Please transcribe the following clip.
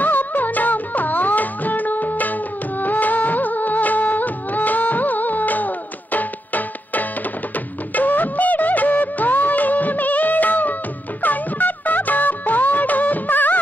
நாம் பார்க்கணும். கூப்பிடுது கோயில் மேளம், கொண்டாட்டமா போடு.